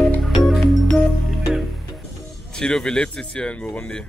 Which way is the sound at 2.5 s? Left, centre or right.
Centre.